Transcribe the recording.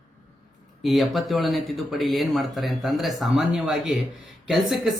ಈ 77ನೇ ತಿದ್ದುಪಡಿಲಿ ಏನ್ ಮಾಡ್ತಾರೆ ಅಂತಂದ್ರೆ, ಸಾಮಾನ್ಯವಾಗಿ ಕೆಲಸಕ್ಕೆ.